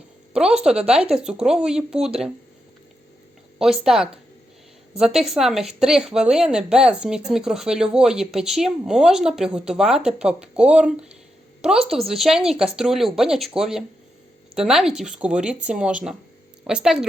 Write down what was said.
Просто додайте цукрової пудри. Ось так. За тих самих 3 хвилини без мікрохвильової печі можна приготувати попкорн просто в звичайній каструлі, в банячкові. Та навіть і в сковорідці можна. Ось так,